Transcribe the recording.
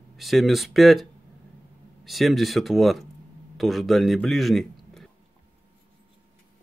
75, 70 ватт. Тоже дальний, ближний.